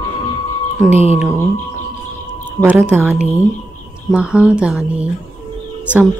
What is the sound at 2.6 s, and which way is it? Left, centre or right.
Speech, centre.